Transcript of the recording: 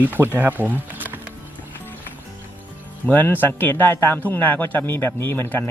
ผุดนะครับผม เหมือนสังเกตได้ตามทุ่งนาก็จะมีแบบนี้เหมือนกัน